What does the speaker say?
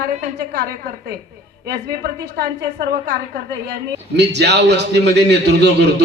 त्यांचे कार्यकर्ते, SB प्रतिष्ठानचे सर्व कार्यकर्ते यांनी मी ज्या वस्तीमध्ये नेतृत्व करतो.